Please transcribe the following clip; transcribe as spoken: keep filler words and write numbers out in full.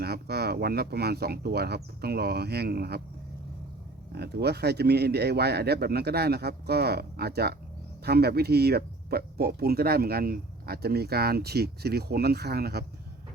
นะครับ ก็วันละประมาณ สอง ตัวครับ ต้องรอแห้งนะครับ ถือว่าใครจะมี DIY adapt แบบนั้นก็ได้นะครับ ก็อาจจะทำแบบวิธีแบบโปะปูนก็ได้เหมือนกัน อาจจะมีการฉีกซิลิโคนด้านข้างนะครับ